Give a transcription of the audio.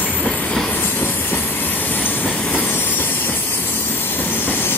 (no speech)